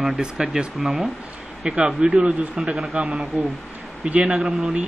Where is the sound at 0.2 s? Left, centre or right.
Centre.